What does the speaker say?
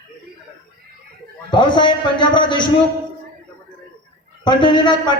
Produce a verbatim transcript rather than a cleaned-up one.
Bhausaheb Panjabrao Deshmukh, Pandharinath Patil.